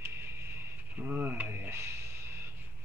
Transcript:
Ah, yes.